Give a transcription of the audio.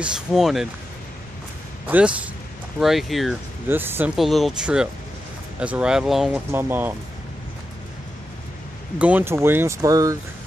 Wanted this right here, this simple little trip as a ride along with my mom. Going to Williamsburg.